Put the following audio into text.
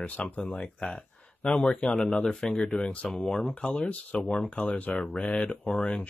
Or something like that. Now I'm working on another finger doing some warm colors. So warm colors are red, orange,